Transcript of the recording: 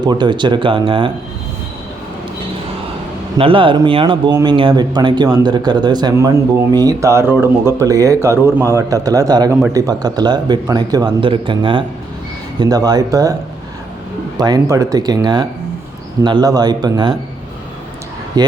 போட்டு வச்சுருக்காங்க. நல்ல அருமையான பூமிங்க விற்பனைக்கு வந்திருக்கிறது. செம்மண் பூமி, தார் ரோடு முகப்பிலேயே கரூர் மாவட்டத்தில் தரகம்பட்டி பக்கத்தில் விற்பனைக்கு வந்திருக்குங்க. இந்த வாய்ப்பை பயன்படுத்திக்கங்க, நல்ல வாய்ப்புங்க.